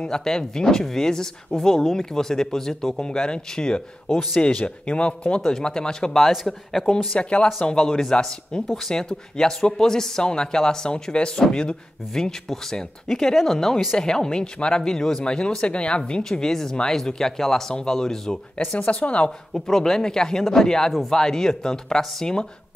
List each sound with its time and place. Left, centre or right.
0.0 s speech: centre
5.4 s speech: centre
6.1 s speech: centre
7.2 s speech: left
7.7 s speech: centre
13.9 s speech: centre
16.3 s speech: centre
18.8 s a woman's voice: left
19.5 s speech: centre
20.9 s speech: centre